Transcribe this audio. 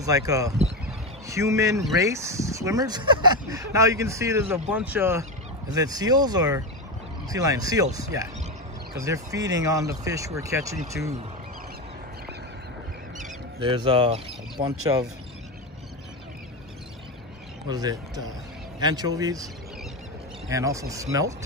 Like a human race swimmers. Now you can see there's a bunch of, is it seals or sea lions? Seals, yeah. Because they're feeding on the fish we're catching too. There's a bunch of, what is it, anchovies and also smelt.